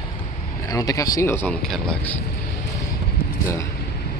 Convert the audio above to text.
I don't think I've seen those on the Cadillacs. The